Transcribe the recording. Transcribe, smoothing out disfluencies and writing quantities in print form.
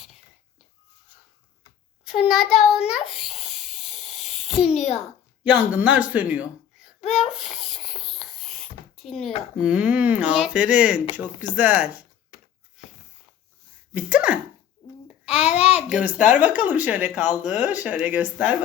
Sonra da ona sünüyor. Yangınlar sönüyor. Böyle sünüyor. Aferin. Çok güzel. Bitti mi? Evet. Göster bakalım, şöyle kaldı. Şöyle göster.